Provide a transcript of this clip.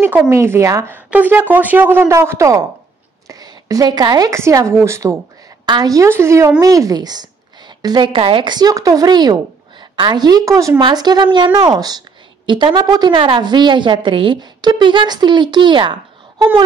Νικομήδεια το 288. 16 Αυγούστου, Άγιος Διομήδης. 16 Οκτωβρίου, Άγιοι Κοσμάς και Δαμιανός. Ήταν από την Αραβία γιατροί και πήγαν στη Λυκία.